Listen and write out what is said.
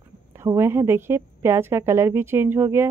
हुए हैं। देखिए प्याज का कलर भी चेंज हो गया।